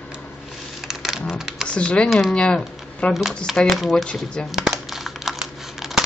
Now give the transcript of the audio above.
К сожалению, у меня продукты стоят в очереди.